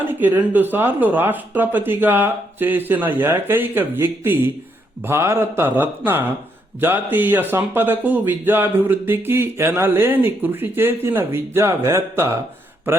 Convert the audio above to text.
రెండుసార్లు రాష్ట్రపతిగా చేసిన ఏకైక వ్యక్తి, భారత రత్న, జాతీయ సంపదకు విద్యాభివృద్ధికి ఎనలేని కృషి చేసిన విద్యావేత్త.